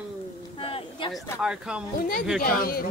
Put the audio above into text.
I come O nədir here. gəlir?